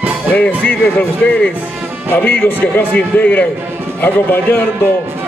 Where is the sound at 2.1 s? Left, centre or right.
Left.